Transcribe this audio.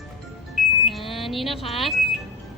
นี่นะคะ